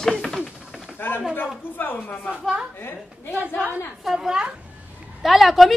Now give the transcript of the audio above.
Tala moto akufa o mama. Ça va? Ndenge eza wana. Ça va? Tala komi.